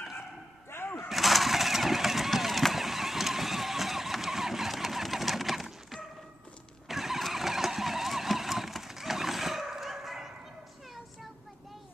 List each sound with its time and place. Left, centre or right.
1.0 s vehicle: centre